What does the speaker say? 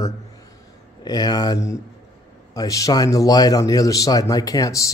And I shine the light on the other side and I can't